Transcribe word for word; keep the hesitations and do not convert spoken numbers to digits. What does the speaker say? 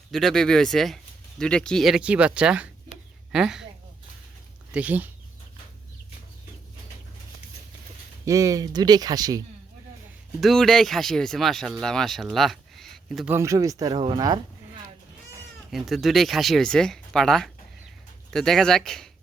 দুটা বেবি হয়েছে। দুইটা কি, এটা কি বাচ্চা? হ্যাঁ দেখি, এ দুটাই খাসি, দুটাই খাসি হয়েছে, মাশাল্লাহ মাশাল্লাহ। কিন্তু বংশ বিস্তার হবো না আর, কিন্তু দুটাই খাসি হয়েছে পাড়া। তো দেখা যাক।